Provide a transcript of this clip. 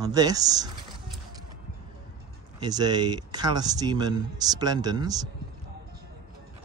Now this is a Callistemon splendens.